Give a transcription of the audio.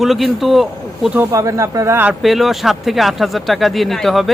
এগুলো কিন্তু কোথাও পাবেন না আপনারা, আর পেলেও 7 থেকে 8 হাজার টাকা দিয়ে নিতে হবে।